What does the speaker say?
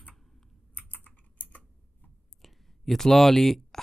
يطلع لي.